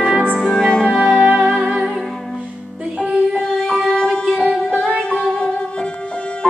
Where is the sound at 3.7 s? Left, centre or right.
Left.